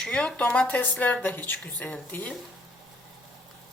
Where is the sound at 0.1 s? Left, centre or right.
Centre.